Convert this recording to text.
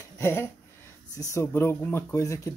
É, se sobrou alguma coisa aqui.